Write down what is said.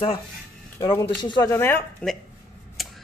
자, 여러분도 실수하잖아요? 네.